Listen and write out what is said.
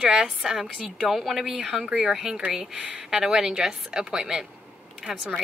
Dress, because you don't want to be hungry or hangry at a wedding dress appointment. Have some rice.